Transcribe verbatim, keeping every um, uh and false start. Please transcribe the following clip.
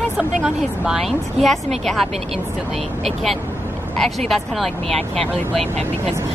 Has something on his mind, he has to make it happen instantly. It can't, actually that's kind of like me, I can't really blame him because